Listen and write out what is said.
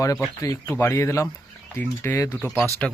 খাবারের পাত্র একটু বাড়িয়ে দিলাম, 3টে দুটো 5টা।